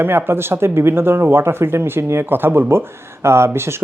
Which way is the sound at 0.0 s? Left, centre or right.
Right.